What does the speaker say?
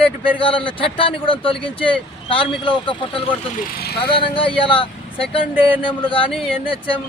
Rate పెరగాలన్న చట్టాన్ని కూడా తొలగించి కార్మికుల ఒక పొట్టలు కొడుతుంది. ప్రధానంగా ఇవాళ సెకండ్ ఏఎన్ఎంలు కానీ ఎన్హెచ్ఎం.